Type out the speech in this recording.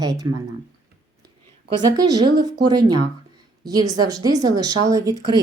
Гетьмана. Козаки жили в куренях, їх завжди залишали відкритими.